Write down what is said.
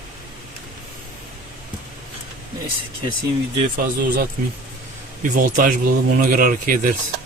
Neyse, keseyim videoyu, fazla uzatmayayım. Bir voltaj bulalım, ona göre hareket ederiz.